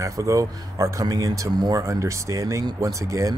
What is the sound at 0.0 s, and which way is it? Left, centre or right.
Speech, right.